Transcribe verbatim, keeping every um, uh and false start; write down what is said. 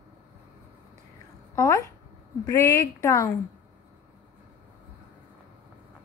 or break down.